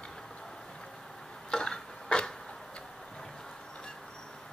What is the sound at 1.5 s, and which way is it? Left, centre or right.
Tick-tock, centre.